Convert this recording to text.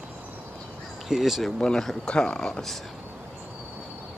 Here's one of her cars.